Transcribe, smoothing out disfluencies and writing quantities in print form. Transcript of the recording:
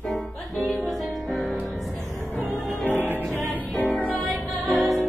But he wasn't hers. Poor Jenny Bright as